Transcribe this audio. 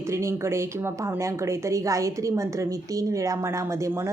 मैत्रिणींकडे किंवा पाहुण्यांकडे तरी गायत्री मंत्र मी 3 वेळा मनामध्ये म्हणत.